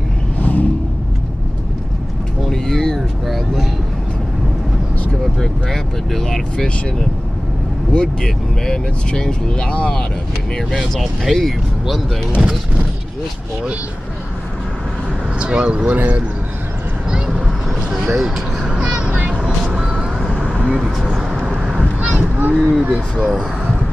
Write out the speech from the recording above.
20 years probably. Just come up here with Grandpa and do a lot of fishing and wood getting, man. It's changed a lot up in here, man. It's all paved for one thing from this point to this point. That's why we went ahead and the lake. Beautiful. Beautiful.